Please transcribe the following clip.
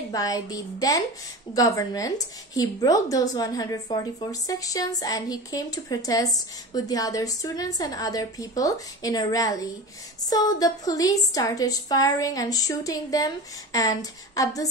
By the then government. He broke those 144 sections and he came to protest with the other students and other people in a rally. So the police started firing and shooting them, and Abdus